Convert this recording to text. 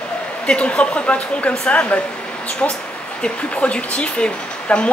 T'es ton propre patron comme ça, bah, je pense que t'es plus productif et t'as moins.